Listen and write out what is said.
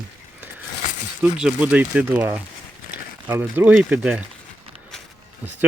Ось тут вже буде йти два. Але другий піде з